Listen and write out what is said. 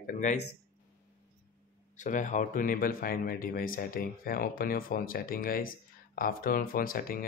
Guys, so how to enable find my device setting. Then open your phone setting guys. After on phone setting.